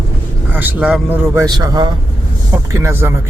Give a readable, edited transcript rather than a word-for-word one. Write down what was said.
আসলাম নুরু ভাই সহ উট কেনার জন্য।